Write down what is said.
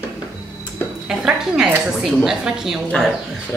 É fraquinha essa, sim, não é fraquinha o ar.